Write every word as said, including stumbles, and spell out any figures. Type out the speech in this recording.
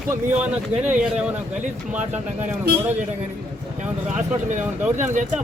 మీ ఏమన్నా కానీ ఏమైనా గలీజ్ మాట్లాడడం కానీ, ఏమైనా గొడవ చేయడం కానీ, ఏమైనా హాస్పిటల్ మీద ఏమైనా దౌర్జన్యం చేస్తే.